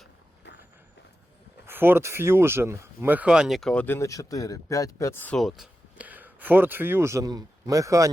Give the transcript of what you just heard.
Ford Fusion, механіка 1.4, 5500. Ford Fusion, механіка.